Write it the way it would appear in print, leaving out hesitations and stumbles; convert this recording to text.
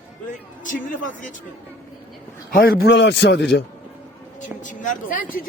Böyle çimleri fazla geçmeyin. Hayır, buralar sadece. Çimler de olsun. Sen.